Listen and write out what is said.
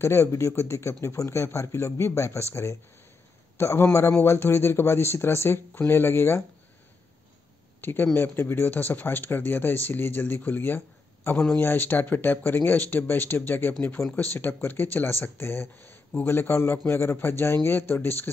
करें और वीडियो को देख के अपने फ़ोन का FRP lock भी बाईपास करें। तो अब हमारा मोबाइल थोड़ी देर के बाद इसी तरह से खुलने लगेगा। ठीक है, मैं अपने वीडियो थोड़ा सा फास्ट कर दिया था इसीलिए जल्दी खुल गया। अब हम लोग यहाँ स्टार्ट पे टैप करेंगे और step by step जाके अपने फ़ोन को सेटअप करके चला सकते हैं। Google account lock में अगर फंस जाएंगे तो डिस्क्रिप्शन।